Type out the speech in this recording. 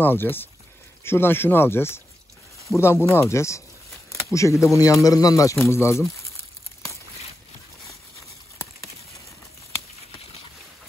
Alacağız. Şuradan şunu alacağız. Buradan bunu alacağız. Bu şekilde bunu yanlarından da açmamız lazım.